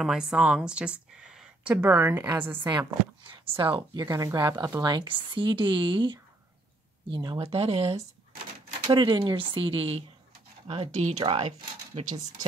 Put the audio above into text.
Of my songs just to burn as a sample. So you're going to grab a blank CD. You know what that is. Put it in your CD D drive, which is